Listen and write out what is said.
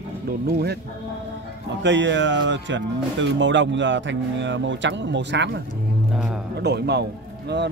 Đổ nu hết. Cây chuyển từ màu đồng giờ thành màu trắng, màu xám rồi. Nó đổi màu. Nó.